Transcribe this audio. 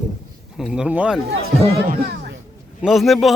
Нормально. Нас небагато.